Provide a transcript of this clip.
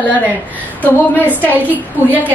Colour है, तो वो मैं स्टाइल की पूरियां।